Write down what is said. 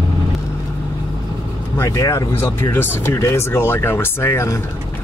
My dad was up here just a few days ago, like I was saying, and